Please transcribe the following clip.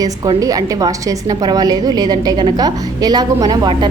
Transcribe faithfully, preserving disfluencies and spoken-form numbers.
చేసుకోండి. అంటే వాష్ చేసినా పర్వాలేదు, లేదంటే కనుక ఎలాగో మనం వాటర్.